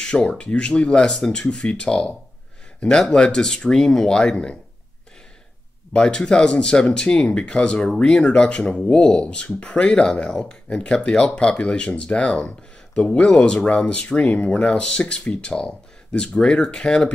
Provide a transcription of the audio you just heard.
Short, usually less than 2 feet tall, and that led to stream widening. By 2017, because of a reintroduction of wolves who preyed on elk and kept the elk populations down, the willows around the stream were now 6 feet tall. This greater canopy